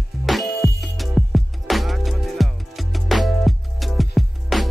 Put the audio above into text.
हाथ मत हिलाओ।